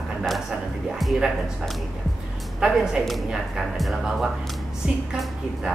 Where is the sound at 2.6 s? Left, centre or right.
Centre.